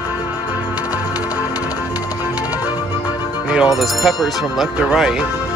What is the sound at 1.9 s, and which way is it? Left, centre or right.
Music, centre.